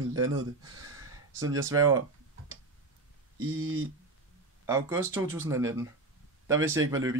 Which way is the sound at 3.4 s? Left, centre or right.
Right.